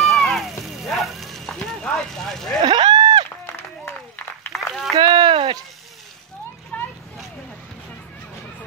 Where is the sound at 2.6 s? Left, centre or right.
Right.